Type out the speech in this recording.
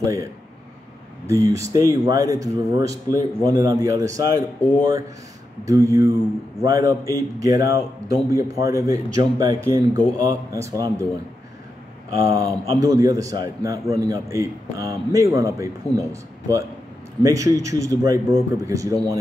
Play it? Do you stay, ride it through reverse split, run it on the other side, or do you ride up ape, get out, don't be a part of it, jump back in, go up? That's what I'm doing. I'm doing the other side, not running up ape. May run up ape, who knows? But make sure you choose the right broker because you don't want to